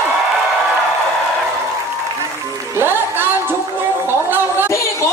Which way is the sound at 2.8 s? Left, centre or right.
Right.